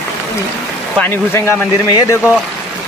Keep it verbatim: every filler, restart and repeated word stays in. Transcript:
पानी घुसेगा मंदिर में। ये देखो।